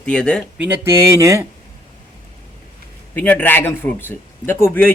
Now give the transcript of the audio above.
പിന്നെ തേന്, പിന്നെ ഡ്രാഗൺ ഫ്രൂട്ട്സ്, ഇതൊക്കെ ഉപയോഗിച്ച്.